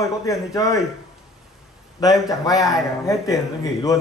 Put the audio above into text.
Có tiền thì chơi. Đây ông chẳng vay ai cả, hết tiền tôi nghỉ luôn.